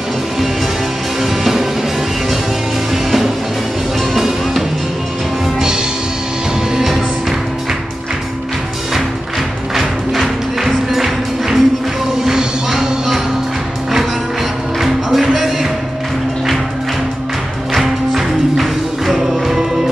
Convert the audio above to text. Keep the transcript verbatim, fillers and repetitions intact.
Yes. Ladies and gentlemen, we will go, we will follow God no matter what. Are we ready? We will go.